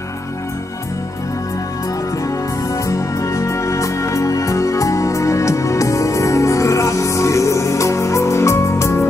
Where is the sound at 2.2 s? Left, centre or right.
Left.